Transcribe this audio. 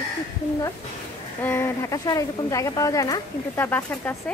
খুব সুন্দর। ঢাকা শহরে এরকম জায়গা পাওয়া যায় না, কিন্তু তার বাসার কাছে।